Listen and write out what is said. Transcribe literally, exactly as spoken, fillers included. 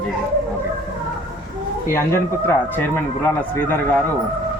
Okay. ఈ అంజన్పుత్ర chairman గుర్రాల శ్రీధర్ గారు.